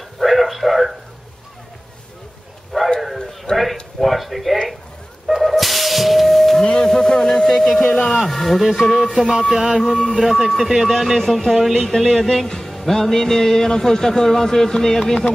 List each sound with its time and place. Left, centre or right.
0.2 s a sound: centre
3.5 s a sound: centre
4.0 s speech: centre
5.4 s music: centre
6.6 s music: centre
7.9 s speech: centre
8.2 s speech: centre